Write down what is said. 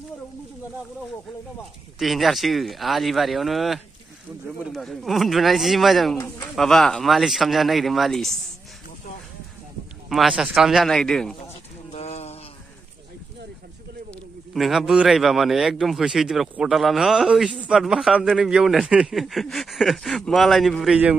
देनजारसो आलिबारियावनो उन्दुनानै जि मोजां माबा मालिस खालामजानो नागिरदों, मालिस मासाज खालामजानो नागिरदों। नोंहा बोरायबा माने एकदम होसोहैदोब्रा खदालानो, है सुपार मा खालामदों नों बेयाव होननानै मालायनि बुरैजों।